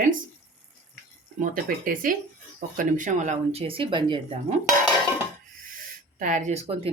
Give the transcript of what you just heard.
Friends, మూత పెట్టేసి ఒక్క నిమిషం అలా ఉంచేసి బంద్ చేద్దాము. తయారు చేసుకొని.